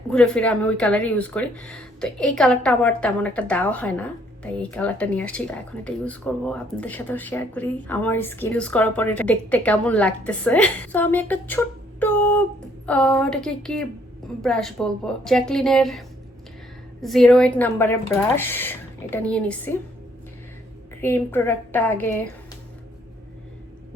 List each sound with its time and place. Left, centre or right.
0.1 s speech: centre
21.0 s a woman's voice: centre